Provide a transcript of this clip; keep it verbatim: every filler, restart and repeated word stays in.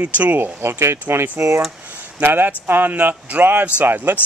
Tool, okay, twenty-four. Now that's on the drive side. Let's